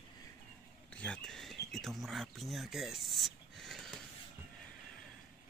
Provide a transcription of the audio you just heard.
Lihat itu Merapinya, guys.